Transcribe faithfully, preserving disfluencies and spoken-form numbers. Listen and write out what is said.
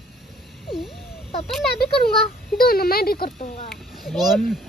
पापा मैं भी करूंगा, दोनों मैं भी कर दूंगा। वन।